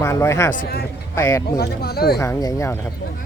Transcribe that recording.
มาณ150นะครับ80,000ผู้หางใหญ่เงานะครับ